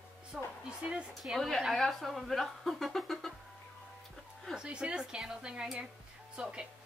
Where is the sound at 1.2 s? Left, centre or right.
Centre.